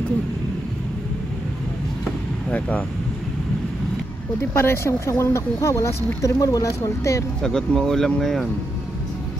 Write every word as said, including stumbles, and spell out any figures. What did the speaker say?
Teka. O di pares siyang siyang walang nakuha. Wala sa Victory Mall, wala sa Walter. Sagot mo ulam ngayon.